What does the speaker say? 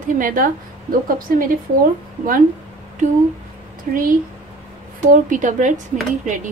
थे मैदा 2 कप से मेरे 4, 1 2 3 4 पीटा ब्रेड्स मेरी रेडी।